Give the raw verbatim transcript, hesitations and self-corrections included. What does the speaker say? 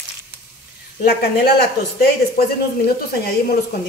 La canela la tosté y después de unos minutos añadimos los condimentos.